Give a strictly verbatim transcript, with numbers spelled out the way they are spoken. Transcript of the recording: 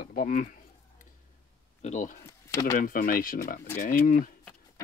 At the bottom, little bit of information about the game.